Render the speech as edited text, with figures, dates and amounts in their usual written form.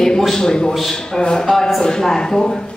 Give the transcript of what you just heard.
Mosolygós arcot látok.